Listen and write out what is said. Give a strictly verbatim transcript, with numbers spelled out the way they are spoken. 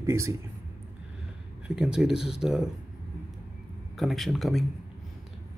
P C. If you can see, this is the connection coming.